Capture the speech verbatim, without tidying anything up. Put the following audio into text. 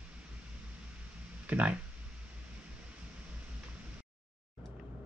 Good night.